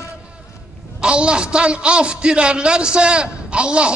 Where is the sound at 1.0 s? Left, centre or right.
Centre.